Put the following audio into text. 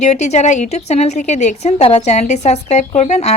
ভিডিওটি যারা YouTube channel থেকে দেখছেন তারা চ্যানেলটি সাবস্ক্রাইব করবেন। আর